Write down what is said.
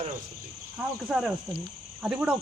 ఒకసారి వస్తుంది. అది కూడా.